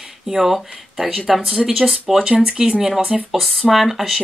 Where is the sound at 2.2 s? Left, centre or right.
Right.